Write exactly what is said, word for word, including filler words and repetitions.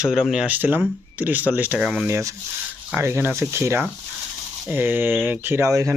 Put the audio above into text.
গ্রাম নিয়ে আসছিলাম, তিরিশ চল্লিশ টাকা এমন নিয়ে আছে। আর এখানে আছে ক্ষীরা, ক্ষীরাও এখানে।